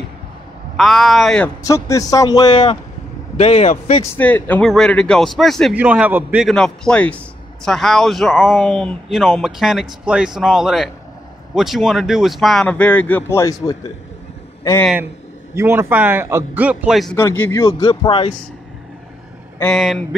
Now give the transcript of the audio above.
I have took this somewhere, they have fixed it, and we're ready to go. Especially if you don't have a big enough place to house your own, you know, mechanics place and all of that. What you want to do is find a very good place with it. And you want to find a good place that's going to give you a good price and be